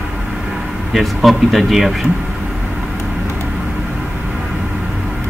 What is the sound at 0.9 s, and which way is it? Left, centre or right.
Speech, centre.